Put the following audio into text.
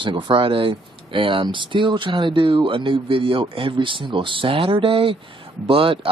Single Friday, and I'm still trying to do a new video every single Saturday, but